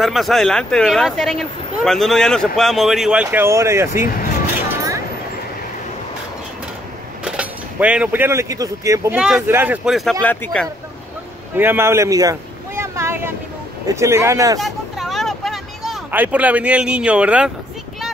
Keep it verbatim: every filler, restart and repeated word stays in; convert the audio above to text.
Más adelante, ¿verdad? ¿Qué va a ser en el futuro? Cuando uno ya no se pueda mover igual que ahora y así. Ajá. Bueno, pues ya no le quito su tiempo. Muchas gracias por esta plática. Acuerdo. Muy amable, amiga. Muy amable, amigo. Échele ganas. Ahí le encargo un trabajo, pues, amigo. Ahí por la Avenida del Niño, ¿verdad? Sí, claro.